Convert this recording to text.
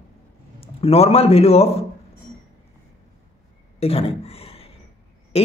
Normal value of এখানে।